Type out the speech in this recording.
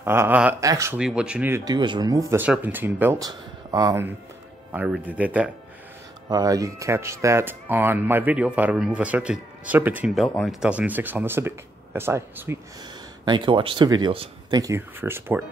Actually, what you need to do is remove the serpentine belt. I already did that. You can catch that on my video of how to remove a serpentine belt on the 2006 Honda Civic SI. Sweet. Now you can watch two videos. Thank you for your support.